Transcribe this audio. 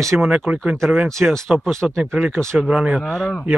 Si imao nekoliko intervencija, 100% prilika si odbranio. Naravno.